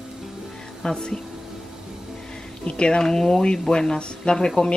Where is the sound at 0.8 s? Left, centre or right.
Left.